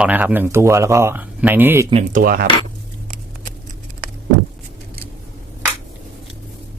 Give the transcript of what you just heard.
นะครับหนึ่งตัวแล้วก็ในนี้อีกหนึ่งตัวครับ